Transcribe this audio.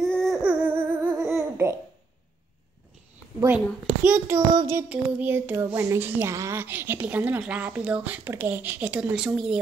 Bueno, YouTube, YouTube, YouTube. Bueno, ya explicándonos rápido, porque esto no es un video.